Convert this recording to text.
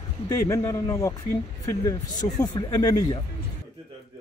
ودائما رانا واقفين في الصفوف الأمامية.